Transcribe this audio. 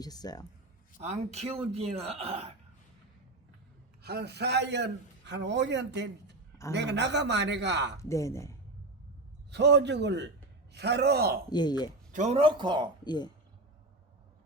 셨어요? 안 키운 지는 한 4년, 한 5년 된. 아. 내가 나가면 내가 네네. 소죽을 사러 예, 예. 줘놓고 예.